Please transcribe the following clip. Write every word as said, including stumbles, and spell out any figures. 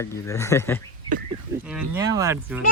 ન્યા વાળશું.